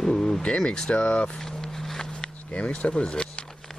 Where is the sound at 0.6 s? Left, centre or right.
Centre.